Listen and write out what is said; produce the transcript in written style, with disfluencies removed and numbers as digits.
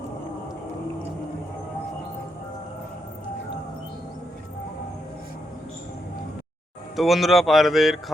তো বন্ধুরা, পায়রাদের।